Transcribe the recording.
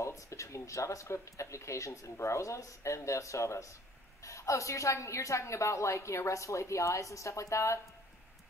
Between JavaScript applications in browsers and their servers. Oh, so you're talking about like, RESTful APIs and stuff like that?